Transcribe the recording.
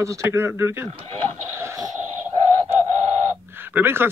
I'll just take it out and do it again. But it makes lots